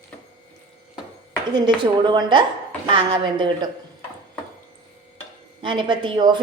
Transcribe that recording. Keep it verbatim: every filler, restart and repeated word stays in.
ഇതിന്റെ ചൂട് കൊണ്ട് മാങ്ങ വെന്ത് കിട്ടും. ഞാനിപ്പോൾ തീ ഓഫ്.